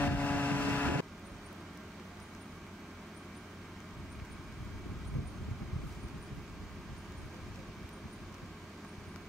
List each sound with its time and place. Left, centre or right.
0.0 s vehicle: left